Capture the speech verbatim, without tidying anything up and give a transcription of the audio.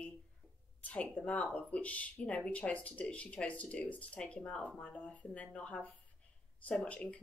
Take them out of, which, you know, we chose to do, she chose to do, was to take him out of my life and then not have so much